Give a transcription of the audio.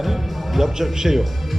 Yapacak bir şey yok.